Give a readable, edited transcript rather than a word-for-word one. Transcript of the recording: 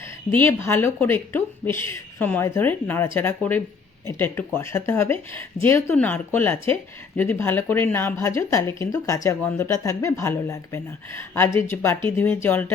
দিয়ে ভালো করে একটু বেশ সময় ধরে নাড়াচাড়া করে এটা একটু কষাতে হবে। যেহেতু নারকোল আছে, যদি ভালো করে না ভাজো তাহলে কিন্তু কাঁচা গন্ধটা থাকবে, ভালো লাগবে না। আর যে বাটি ধুয়ে জলটা